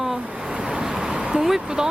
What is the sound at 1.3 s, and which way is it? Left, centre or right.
Speech, centre.